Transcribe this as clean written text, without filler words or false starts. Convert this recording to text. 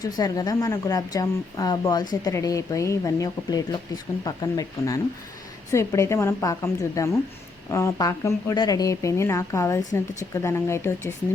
చూసారు కదా, మన గులాబ్ జామ్ బాల్స్ అయితే రెడీ అయిపోయి ఇవన్నీ ఒక ప్లేట్లోకి తీసుకుని పక్కన పెట్టుకున్నాను. సో ఇప్పుడైతే మనం పాకం చూద్దాము. పాకం కూడా రెడీ అయిపోయింది. నాకు కావాల్సినంత చిక్కదనంగా అయితే వచ్చేసింది.